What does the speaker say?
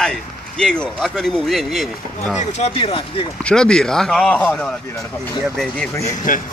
Dai, Diego, acqua di mu, vieni, vieni. No, Diego, c'è la birra, Diego. C'è la birra? No, no, la birra no. Vabbè, Diego.